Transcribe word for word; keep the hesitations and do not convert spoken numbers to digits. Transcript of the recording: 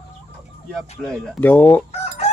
เยียบเลยล่ะ เดี๋ยว